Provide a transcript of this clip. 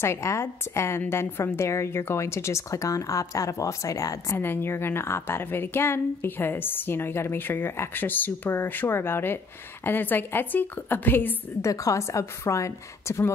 Ads, and then from there you're going to just click on opt out of offsite ads, and then you're going to opt out of it again because you know you got to make sure you're extra super sure about it. And it's like Etsy pays the cost up front to promote.